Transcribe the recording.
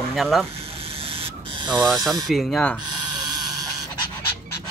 Nhanh lắm. Đầu sắm truyền nha.